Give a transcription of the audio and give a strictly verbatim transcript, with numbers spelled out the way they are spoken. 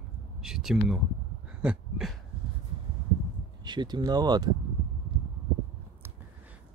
Еще темно. Еще темновато.